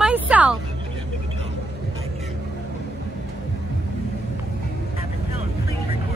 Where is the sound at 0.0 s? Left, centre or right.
Centre.